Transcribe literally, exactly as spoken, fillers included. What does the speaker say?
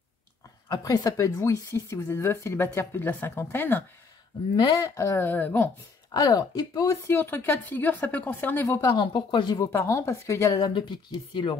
Après, ça peut être vous ici, si vous êtes veuf, célibataire, plus de la cinquantaine. Mais, euh, bon. Alors, il peut aussi, autre cas de figure, ça peut concerner vos parents. Pourquoi je dis vos parents? Parce qu'il y a la dame de pique ici, le